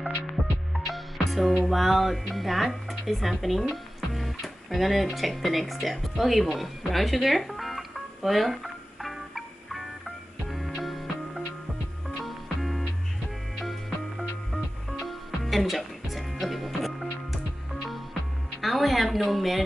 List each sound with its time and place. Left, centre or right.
0.8 s music: centre
1.6 s speech: centre
9.0 s music: centre
18.6 s a sound: centre